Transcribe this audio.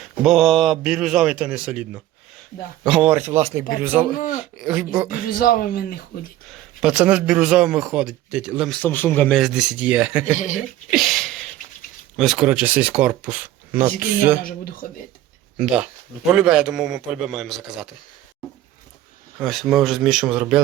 Бо бірюзовий то не солідно. Да. Говорить власник бірюзовий. Пацани із бірюзовими не ходять. Пацани з бірюзовими ходять, лем з Samsung S10e. Ось, коротше, цей корпус. На З яким я може буду ходити. Да. Полюбе, я думаю, ми полюбе маємо заказати. Ось ми вже з Мішем зробили.